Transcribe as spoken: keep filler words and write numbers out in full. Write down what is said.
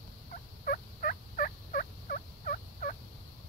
(no speech)